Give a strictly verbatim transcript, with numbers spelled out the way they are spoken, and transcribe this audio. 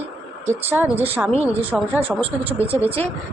কেচ্ছা, নিজের স্বামী, নিজের সংসার সমস্ত কিছু বেছে বেছে।